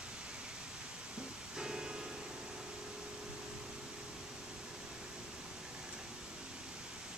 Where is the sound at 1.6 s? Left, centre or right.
Centre.